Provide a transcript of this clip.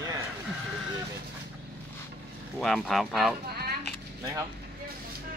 เนี่ย ผู้อามผามพร้าว นะครับ